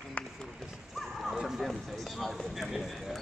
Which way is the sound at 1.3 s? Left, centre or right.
Centre.